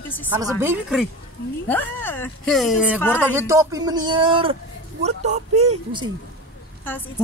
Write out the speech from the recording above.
Gaan ons 'n baby kry? Nee. Hey, ek word alweer toppie, meneer. Ek word toppie. Hoe sê jy? Daar is iets.